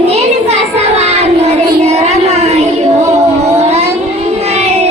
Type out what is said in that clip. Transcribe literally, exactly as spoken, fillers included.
കസവാർന്നൊരു നിറമായി ഓളങ്ങൾ.